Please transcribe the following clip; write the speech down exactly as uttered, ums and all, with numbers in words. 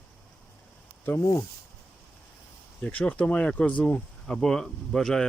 Тому, якщо хто має козу або бажає